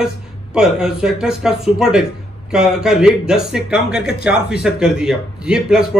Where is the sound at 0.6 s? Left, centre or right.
Centre.